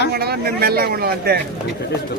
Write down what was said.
మేము మెల్లగా ఉండాలి అంతే.